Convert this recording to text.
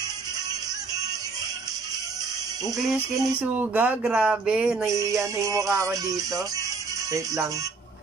Ang clear skin ni Suga, grabe. Naiiyan na yung mukha ko dito. Wait lang.